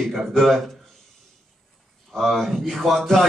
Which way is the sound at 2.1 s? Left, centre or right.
Centre.